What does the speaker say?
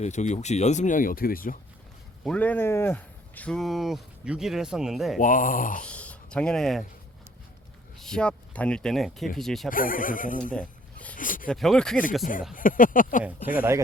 네, 저기 혹시 연습량이 어떻게 되시죠? 원래는 주 6일을 했었는데 와, 작년에 시합 다닐 때는 KPGA 시합 다닐 때 그렇게 했는데 제가 벽을 크게 느꼈습니다. 네, 제가 나이가